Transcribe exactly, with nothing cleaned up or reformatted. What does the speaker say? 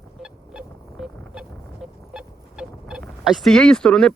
А з цієї сторони.